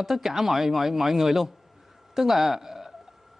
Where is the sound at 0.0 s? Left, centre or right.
Centre.